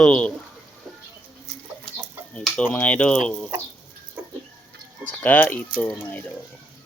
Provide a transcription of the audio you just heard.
Ito, mga idol. Saka ito, mga idol.